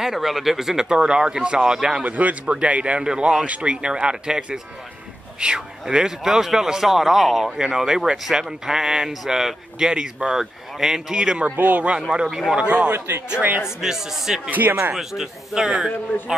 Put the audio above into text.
I had a relative that was in the 3rd Arkansas down with Hood's Brigade down to Longstreet and out of Texas. Whew. Those fellas saw it all. You know, they were at Seven Pines, Gettysburg, Antietam or Bull Run, whatever you want to call it. We're with the Trans-Mississippi, TMI, which was the 3rd.